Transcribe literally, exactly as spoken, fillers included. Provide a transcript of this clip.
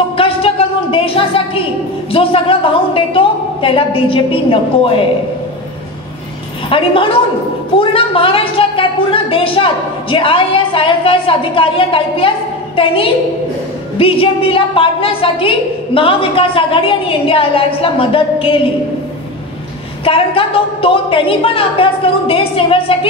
कष्ट करून देशासाठी जो सगळं वाहून देतो त्याला बीजेपी नको आहे. आणि म्हणून पूर्ण महाराष्ट्रात काय, पूर्ण देशात जे I A S, I F S अधिकारी आहेत, I P S, त्यांनी बीजेपीला पाडण्यासाठी महाविकास आघाडी आणि इंडिया अलायन्सला मदत केली. कारण का तो तो त्यांनी पण अभ्यास करून देश सेवेसाठी.